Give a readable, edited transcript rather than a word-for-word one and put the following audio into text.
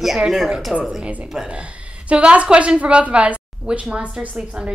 Prepared for it. Totally. It's amazing. But so last question for both of us. Which monster sleeps under